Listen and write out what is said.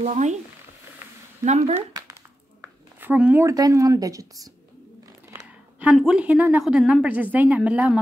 Number from more than one digits. هنقول هنا ناخد ال numbers إزاي نعمل لها.